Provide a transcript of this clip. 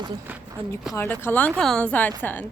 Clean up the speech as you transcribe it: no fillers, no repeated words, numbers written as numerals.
Hani yukarıda kalan kalan zaten.